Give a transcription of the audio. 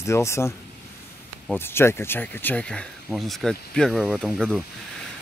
Сделался. Вот чайка, чайка, чайка. Можно сказать, первая в этом году.